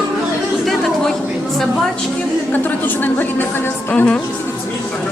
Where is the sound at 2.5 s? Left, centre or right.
Left.